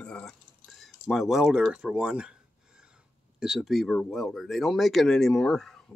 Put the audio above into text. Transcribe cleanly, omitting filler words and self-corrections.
My welder, for one, is a Vevor welder. They don't make it anymore.